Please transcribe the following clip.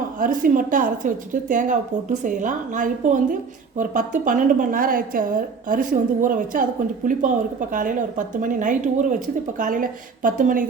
அரிசி மட்டும் அரைச்சி வச்சுட்டு தேங்காவை போட்டு செய்யலாம். நான் இப்போ வந்து ஒரு 10-12 மணி நேரம் ஆயிடுச்சு அரிசி வந்து ஊற வச்சு. அது கொஞ்சம் புளிப்பாகவும் இருக்குது. இப்போ காலையில் ஒரு 10 மணி நைட்டு ஊற வச்சுட்டு இப்போ காலையில் 10 மணிக்கு.